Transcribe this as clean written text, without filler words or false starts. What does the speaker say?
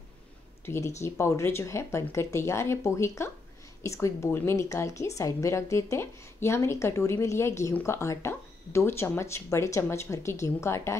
तो ये देखिए पाउडर जो है बनकर तैयार है पोहे का। इसको एक बोल में निकाल के साइड में रख देते हैं। यहाँ मैंने कटोरी में लिया है गेहूं का आटा, 2 चम्मच बड़े चम्मच भर के गेहूं का आटा।